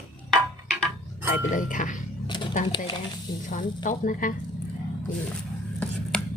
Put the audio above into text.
ใส่ไปเลยค่ะน้ำตาลทรายแดง1ช้อนโต๊ะนะคะ นี่